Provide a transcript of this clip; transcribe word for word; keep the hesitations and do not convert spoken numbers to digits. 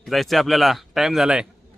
जायचंय आपल्याला, टाइम झालाय.